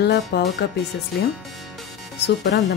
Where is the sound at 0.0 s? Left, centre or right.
Left.